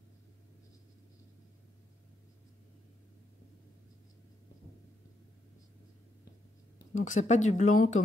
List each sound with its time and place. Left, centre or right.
6.9 s speech: left